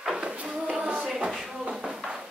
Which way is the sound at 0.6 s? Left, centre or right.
Centre.